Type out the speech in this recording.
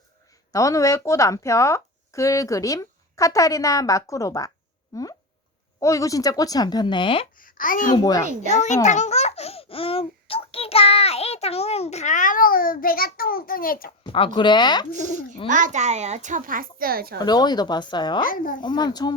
너는 왜 꽃 안 펴? 글 그림 카타리나 마쿠로바. 응? 어, 이거 진짜 꽃이 안 폈네. 아니 이거 뭐야? 여기 당근 토끼가 이 당근 다 먹어서 배가 똥똥해져. 아, 그래? 응? 맞아요. 저 봤어요. 저. 려원이도 봤어요? 엄마는 처음.